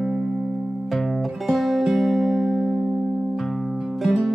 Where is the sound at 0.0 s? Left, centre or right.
Centre.